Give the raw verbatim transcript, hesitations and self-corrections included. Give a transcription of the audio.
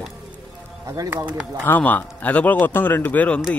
அதாண்டி பார்க்க முடியாது. ஆமாம், அதை போல் ஒருத்தவங்க ரெண்டு பேர் வந்து.